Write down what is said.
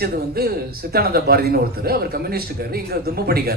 வந்து சித்தானந்த பாரதின்னு ஒருத்தர், அவர் கம்யூனிஸ்டுக்காரர், இங்கே தும்பப்படிக்காரர்.